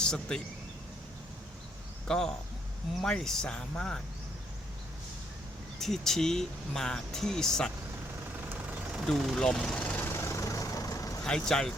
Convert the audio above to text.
สติ ก็ไม่สามารถ ที่ชี้มาที่สัตว์ ดูลม หายใจ